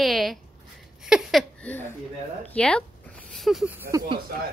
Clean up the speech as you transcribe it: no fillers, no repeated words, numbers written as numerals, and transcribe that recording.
Happy about that? Yep. That's what I say.